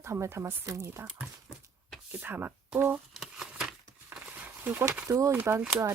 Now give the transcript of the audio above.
담았습니다. 이렇게 담았고, 이것도 이번 주.